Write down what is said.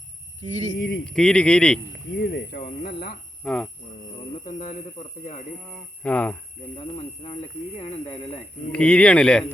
കീരി. കീരി. പക്ഷെ ഒന്നല്ല, ഒന്നിപ്പോ എന്തായാലും ഇത് പുറത്ത് ചാടി. ഇതെന്താന്ന് മനസ്സിലാവണില്ല. കീരിയാണ് എന്തായാലും അല്ലേ? കീരിയാണല്ലേ?